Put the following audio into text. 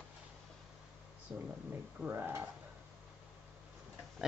So let me grab.